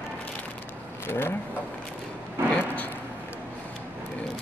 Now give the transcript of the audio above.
There it is.